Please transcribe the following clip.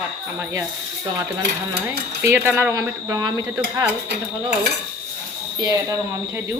আমাৰ ইয়াত ৰঙাটো ইমান ভাল নহয়। পেহীহঁতৰ ৰঙা মিঠাইটো ভাল, কিন্তু হ'লেও আৰু পেহীয়ে এটা ৰঙা মিঠাই দিওঁ।